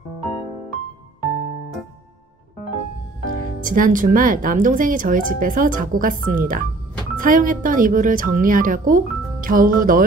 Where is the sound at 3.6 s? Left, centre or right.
Right.